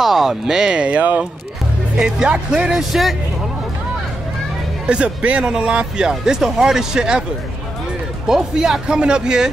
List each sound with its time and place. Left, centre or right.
0.0 s speech: centre; by 1.2 s right
2.0 s speech: centre
2.9 s speech: centre
4.8 s speech: right
8.3 s speech: centre